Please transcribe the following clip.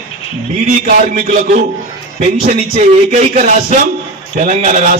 బీడీ కార్మికులకు పెన్షన్ ఇచ్చే ఏకైక రాష్ట్రం తెలంగాణ రాష్ట్రం.